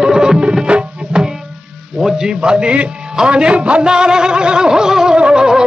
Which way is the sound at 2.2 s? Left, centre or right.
Right.